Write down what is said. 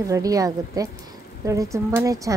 Ready ಆಗುತ್ತೆ. ನೋಡಿ, ತುಂಬಾ ಚೆನ್ನಾಗಿ.